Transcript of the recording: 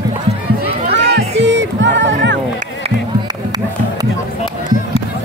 Artomoro.